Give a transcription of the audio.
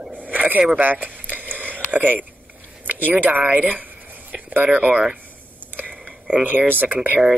Okay, we're back. Okay, you died, Butter Ore. And here's the comparison.